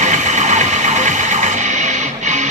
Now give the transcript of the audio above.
(no speech)